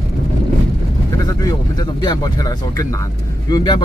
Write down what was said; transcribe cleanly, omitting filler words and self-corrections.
特别是对于我们这种面包车来说更难，因为面包。